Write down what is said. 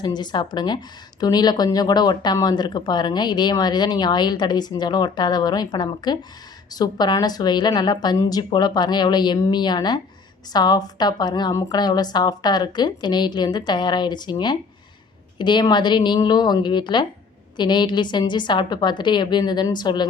செஞ்சு சாப்பிடுங்க. துணியில் கொஞ்சம் கூட ஒட்டாமல் வந்திருக்கு பாருங்கள். இதே மாதிரி தான் நீங்கள் ஆயில் தடவி செஞ்சாலும் ஒட்டாத வரும். இப்போ நமக்கு சூப்பரான சுவையில் நல்லா பஞ்சு போல் பாருங்கள், எவ்வளோ எம்மியான சாஃப்டாக பாருங்கள், அமுக்கெல்லாம் எவ்வளோ சாஃப்டாக இருக்குது. திணை இட்லி வந்து தயாராகிடுச்சிங்க. இதே மாதிரி நீங்களும் உங்கள் வீட்டில் திணை இட்லி செஞ்சு சாப்பிட்டு பார்த்துட்டு எப்படி இருந்ததுன்னு சொல்லுங்கள்.